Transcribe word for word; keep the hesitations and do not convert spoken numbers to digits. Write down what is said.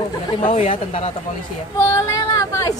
Berarti mau ya tentara atau polisi ya? Boleh lah, Pak.